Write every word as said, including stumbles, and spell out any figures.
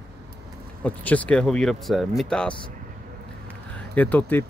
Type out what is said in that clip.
Od českého výrobce Mitas. Je to typ.